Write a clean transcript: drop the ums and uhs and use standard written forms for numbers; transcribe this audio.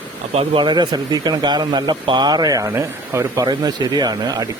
അപ്പോൾ അത് വളരെ ശ്രദ്ധിക്കണം. കാരണം നല്ല പാറയാണ്. അവർ പറയുന്നത് ശരിയാണ്.